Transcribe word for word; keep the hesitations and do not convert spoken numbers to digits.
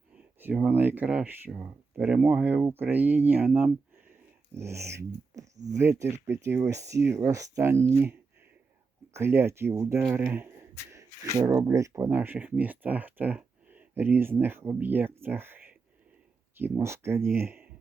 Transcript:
Всього найкращого. Перемоги в Україні, а нам з- витерпіти ось ці останні кляті удари, що роблять по наших містах та різних об'єктах ті москалі.